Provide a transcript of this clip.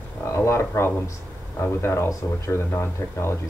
A lot of problems with that also, which are the non-technology.